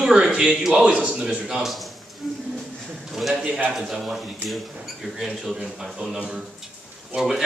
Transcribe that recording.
Were a kid, you always listened to Mr. Thompson. And when that day happens, I want you to give your grandchildren my phone number or whatever.